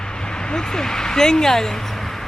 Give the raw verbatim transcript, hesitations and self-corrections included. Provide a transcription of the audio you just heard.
Bakın rengarenk.